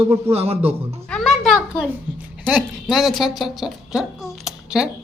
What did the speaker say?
ওপর পুরো আমার দখল। আমার দখল। না না, ছাড় ছাড় ছাড় ছাড় ছাড়।